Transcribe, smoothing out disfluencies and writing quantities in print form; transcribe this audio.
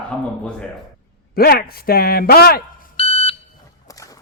한번 보세요. Black stand by.